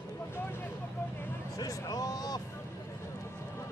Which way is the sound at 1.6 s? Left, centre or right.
Left.